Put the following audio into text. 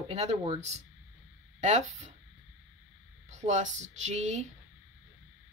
In other words, F plus G.